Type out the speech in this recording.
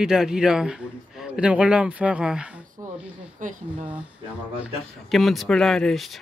Die da. Mit dem Roller am Fahrer. Ach so, diese Frechen da. Die haben uns beleidigt.